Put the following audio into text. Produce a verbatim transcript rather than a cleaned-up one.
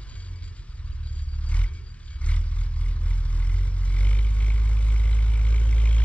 (no speech)